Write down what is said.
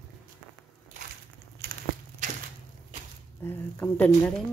Công trình đã đến.